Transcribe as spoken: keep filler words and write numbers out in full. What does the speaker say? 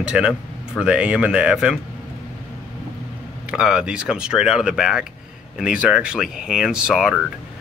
Antenna for the A M and the F M. Uh, these come straight out of the back, and these are actually hand soldered.